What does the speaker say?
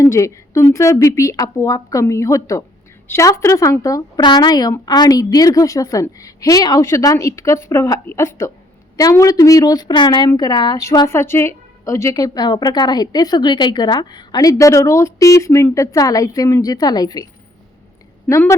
म्हणजे तुमचं बीपी आपोआप कमी होतं. शास्त्र सांगतं, प्राणायाम आणि दीर्घ श्वसन हे औषधांइतकंच प्रभावी असतं. त्यामुळे तुम्ही रोज प्राणायाम करा, श्वासाचे जे काही प्रकार आहेत ते सगळे काही करा आणि दररोज 30 मिनटं चालायचे म्हणजे चालायचे. नंबर